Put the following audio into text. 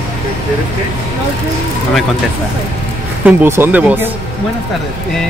No me contesta. Un buzón de voz. Buenas tardes.